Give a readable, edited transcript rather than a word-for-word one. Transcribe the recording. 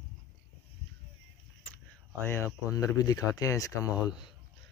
आए आपको अंदर भी दिखाते हैं इसका माहौल।